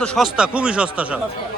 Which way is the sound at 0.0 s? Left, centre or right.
Centre.